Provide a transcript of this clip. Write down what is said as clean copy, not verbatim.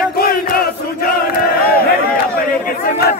کوئی نہ سنڄاݨے۔ میری اپݨی قسمت